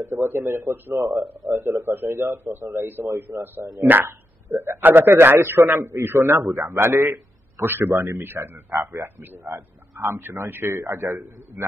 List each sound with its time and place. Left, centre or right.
0.1 s a man's voice: right
0.9 s speech: right
1.5 s a man's voice: right
6.3 s a man's voice: right